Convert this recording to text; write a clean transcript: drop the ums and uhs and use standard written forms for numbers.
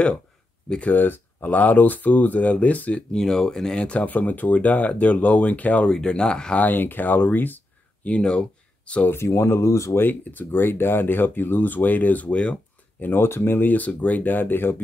Because a lot of those foods that are listed, you know, in the anti-inflammatory diet, they're low in calorie. They're not high in calories, you know. So if you want to lose weight, it's a great diet to help you lose weight as well. And ultimately, it's a great diet to help you.